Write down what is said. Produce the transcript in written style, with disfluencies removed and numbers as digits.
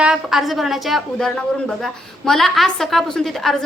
अर्ज भरण्याच्या उदाहरणावरून बघा, मला आज सकाळपासून तिथे अर्ज.